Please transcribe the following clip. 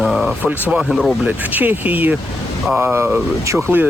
Volkswagen роблять в Чехії, а чохли.